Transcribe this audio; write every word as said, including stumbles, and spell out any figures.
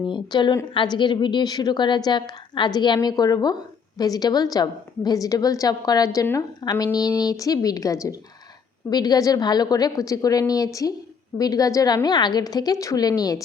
নিয়ে। চলুন আজকের ভিডিও শুরু করা যাক। আজকে আমি করব vegetable chop. Vegetable chop করার জন্য আমি নিয়ে নিয়েছি বিট গাজর। বিট গাজর ভালো করে কুচি করে নিয়েছি। বিট গাজর আমি আগের থেকে ছুলে নিয়েছি।